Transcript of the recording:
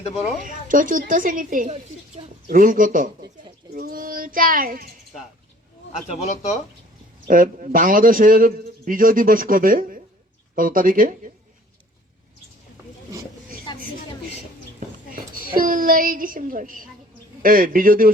বড়? চতুর্থ শ্রেণীতে। রুল কত? রুল 4। আচ্ছা বলো তো, বাংলাদেশের বিজয় দিবস কবে, কত তারিখে? 16ই ডিসেম্বর। এই বিজয় দিবস।